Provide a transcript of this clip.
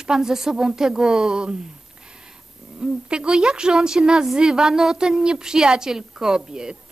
Pan ze sobą tego, jakże on się nazywa, no ten nieprzyjaciel kobiet.